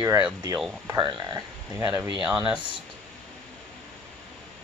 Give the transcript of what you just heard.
Your ideal partner. You gotta be honest.